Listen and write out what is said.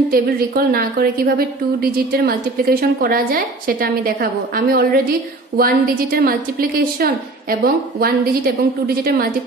Table recall না করে কিভাবে 2 ডিজিটের মাল্টিপ্লিকেশন করা যায় সেটা আমি দেখাবো। আমি অলরেডি 1 ডিজিটের মাল্টিপ্লিকেশন এবং 1 ডিজিট এবং 2 ডিজিটের।